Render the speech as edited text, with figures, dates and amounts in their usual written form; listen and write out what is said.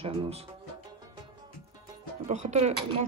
هنوز. به خاطر ما.